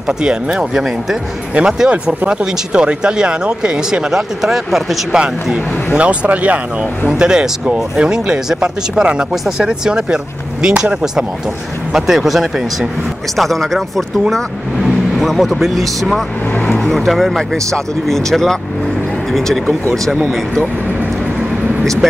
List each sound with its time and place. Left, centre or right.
0.2 s speech: centre
5.9 s speech: right
7.1 s speech: centre
15.1 s speech: centre